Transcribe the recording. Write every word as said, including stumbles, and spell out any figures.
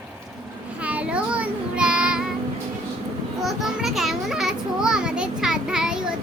Hello বন্ধুরা, তো তোমরা কেমন আছো? আমাদের ছাদ ঢালাই।